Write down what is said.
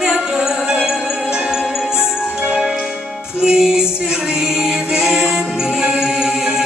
Universe. Please believe in me.